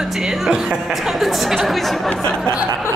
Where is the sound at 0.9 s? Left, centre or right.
Centre.